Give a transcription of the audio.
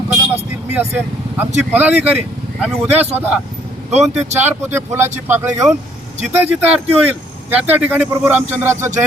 कदम असतील, मी असेल, आमची पदाधिकारी, आम्ही उद्या स्वतः 2 ते 4 पोते फुलाची पाकळी घेऊन जिथं जिथं आरती होईल त्या त्या ठिकाणी प्रभू रामचंद्राचं जय.